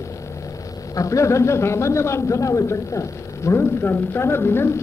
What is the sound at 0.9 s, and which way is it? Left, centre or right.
A man's voice, left.